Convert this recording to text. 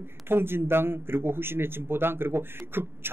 통진당, 그리고 후신의 진보당, 그리고 극.